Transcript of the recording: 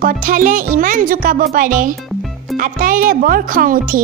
কঁঠালে ইমান জোকাব পাৰে। আটাইৰে বৰ খং উঠিল।